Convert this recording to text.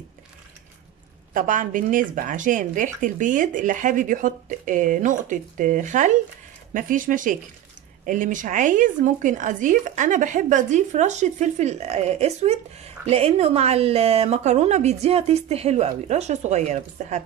طبعا بالنسبة عشان ريحة البيض، اللي حابب يحط نقطة خل مفيش مشاكل، اللي مش عايز ممكن أضيف. أنا بحب أضيف رشة فلفل أسود لأنه مع المكرونة بيديها taste حلو قوي، رشة صغيرة بس.